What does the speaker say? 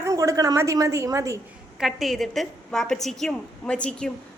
കൊടുക്കണം. മതി മതി മതി. കട്ട് ചെയ്തിട്ട് വാപ്പച്ചിക്കും ഉമ്മച്ചിക്കും.